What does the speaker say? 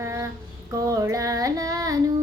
ಕೊಳಲನು.